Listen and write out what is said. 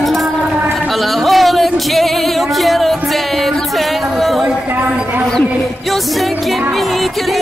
A la hora que yo quiero te detengo. Yo sé que mi querido.